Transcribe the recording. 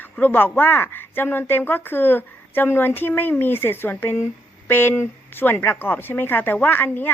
ครูบอกว่าจำนวนเต็มก็คือจำนวนที่ไม่มีเศษส่วนเป็นส่วนประกอบใช่ไหมคะ แต่ว่าอันนี้